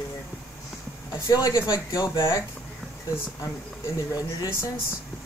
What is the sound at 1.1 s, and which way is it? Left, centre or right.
Speech, left.